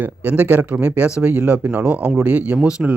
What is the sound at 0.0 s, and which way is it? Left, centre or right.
Speech, centre.